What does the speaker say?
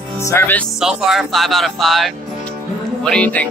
Service so far, 5 out of 5. What do you think?